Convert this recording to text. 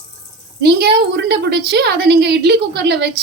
நீங்கள் உருண்டை பிடிச்சி அதை நீங்கள் இட்லி குக்கரில் வச்சு.